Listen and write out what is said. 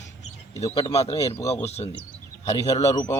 ఇది ఒక్కటి మాత్రం ఎరుపుగా వస్తుంది. హరిహరుల రూపం.